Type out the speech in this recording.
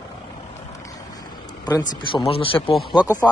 В принципі, що, можна ще по лакофарбу.